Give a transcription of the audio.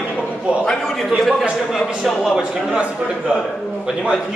Не покупал. А люди то Я бабушка мне обещал лавочки красить и так далее. Понимаете?